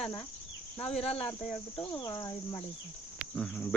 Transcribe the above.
ನಾವು ಇರಲ್ಲ ಅಂತ ಹೇಳ್ಬಿಟ್ಟು ಇದು ಮಾಡಿದ್ವಿ ಸರ್. ಹ್ಞೂ.